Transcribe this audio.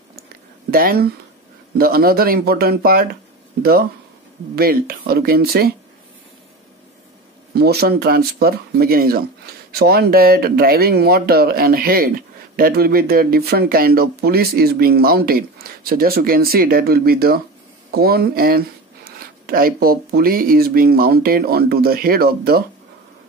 Then the another important part, the belt, or you can say motion transfer mechanism. So on that driving motor and head, that will be the different kind of pulleys is being mounted. So just you can see that will be the cone and type of pulley is being mounted onto the head of the